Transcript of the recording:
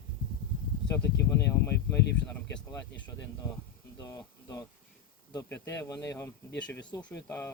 Все-таки вони його майліпше на рамки складають, ніж 1 до 5, вони його більше висушують, а